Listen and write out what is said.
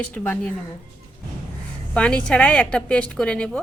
Paste বানিয়ে নেব। পানি ছাড়াই একটা পেস্ট করে নেব।